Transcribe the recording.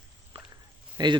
এই যে।